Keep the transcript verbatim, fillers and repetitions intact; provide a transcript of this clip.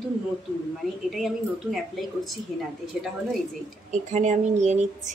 নতুন, মানে এটাই আমি নতুন অ্যাপ্লাই করছি হেনাতে, সেটা হলো এই যে এইটা। এখানে আমি নিয়ে নিচ্ছি।